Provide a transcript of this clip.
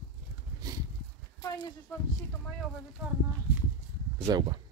Fajnie, że już mam dzisiaj to majowe wieczorne. Zełba.